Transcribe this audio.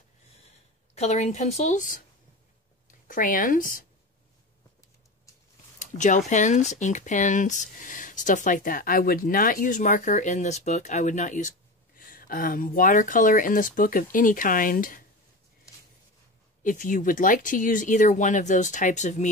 Coloring pencils, crayons, gel pens, ink pens, stuff like that. I would not use marker in this book. I would not use watercolor in this book of any kind. If you would like to use either one of those types of